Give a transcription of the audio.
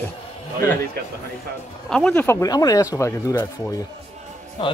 Oh yeah, these got the honey pot. I wonder if I'm gonna ask if I can do that for you. Oh,